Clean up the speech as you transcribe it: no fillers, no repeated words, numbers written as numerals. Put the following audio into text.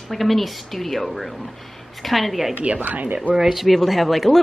Like a mini studio room. It's kind of the idea behind it, where I should be able to have like a little